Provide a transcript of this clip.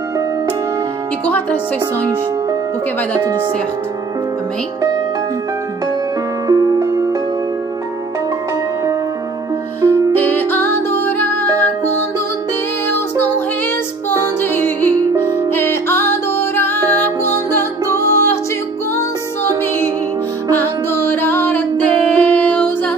E corra atrás dos seus sonhos, porque vai dar tudo certo. Amém? É adorar quando Deus não responde. É adorar quando a dor te consome. Adorar a Deus.